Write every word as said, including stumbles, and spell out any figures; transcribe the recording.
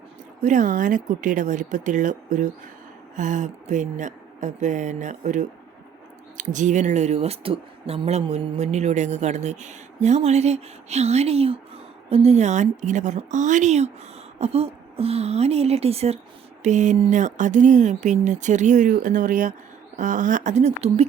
ഒരു ആനക്കുട്ടിയുടെ വലിപ്പത്തിലുള്ള ഒരു പിന്നെ പിന്നെ ഒരു ജീവനുള്ളൊരു വസ്തു നമ്മളെ മുന്നിലൂടെ അങ്ങ് കടന്നു പോയി. ഞാൻ വളരെ ആനയോ എന്ന് ഞാൻ ഇങ്ങനെ പറഞ്ഞു. ആനയോ? അപ്പോൾ ആനയല്ല ടീച്ചർ, പിന്നെ അതിന് പിന്നെ ചെറിയൊരു എന്താ പറയുക, അതിന് തുമ്പി.